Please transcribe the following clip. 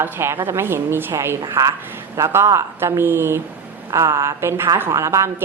แชร์ก็จะไม่เห็นมีแชร์อยู่นะคะ แล้วก็จะมี เป็น part ของอัลบั้ม